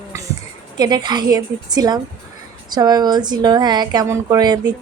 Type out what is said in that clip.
কেটে খাইয়ে দিচ্ছিলাম। সবাই বলছিল হ্যাঁ কেমন করে।